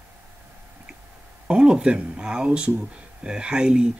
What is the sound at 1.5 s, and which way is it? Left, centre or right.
Speech, centre.